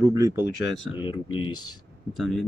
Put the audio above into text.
Рубли получается. Рубли есть. Там видно.